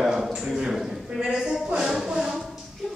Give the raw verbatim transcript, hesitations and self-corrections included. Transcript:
Primero. Primero ese, bueno, bueno.